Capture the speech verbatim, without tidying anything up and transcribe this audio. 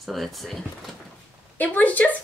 So let's see. It was just